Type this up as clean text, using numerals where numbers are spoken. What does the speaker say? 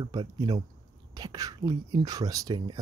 But, you know, texturally interesting.